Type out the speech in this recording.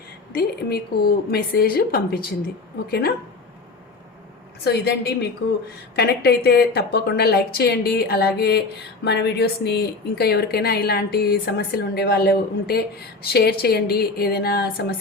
మీకు మెసేజ్ పంపించింది. ఓకేనా? సో ఇదండి, మీకు కనెక్ట్ అయితే తప్పకుండా లైక్ చేయండి. అలాగే మన వీడియోస్ని ఇంకా ఎవరికైనా ఇలాంటి సమస్యలు ఉండే వాళ్ళు ఉంటే షేర్ చేయండి. ఏదైనా సమస్య.